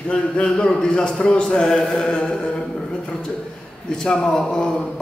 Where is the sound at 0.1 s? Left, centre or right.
Centre.